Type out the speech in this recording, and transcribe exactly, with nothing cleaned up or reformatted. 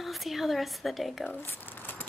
We'll see how the rest of the day goes.